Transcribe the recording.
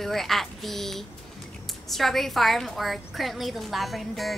We were at the strawberry farm, or currently the lavender